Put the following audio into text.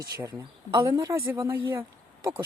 Червня. Але наразі вона є. Поки.